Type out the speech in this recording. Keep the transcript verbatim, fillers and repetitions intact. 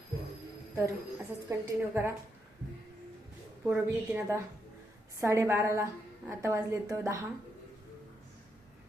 तर असंच कंटिन्यू करा. पोरं बी येतील आता साडेबाराला, आता वाजले तर दहा.